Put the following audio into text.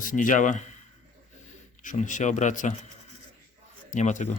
Nie działa. Już on się obraca. Nie ma tego.